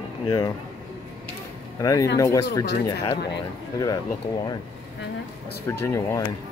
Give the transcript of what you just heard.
Yeah. And I didn't even know West Virginia had wine. Look at that local wine. West Virginia wine.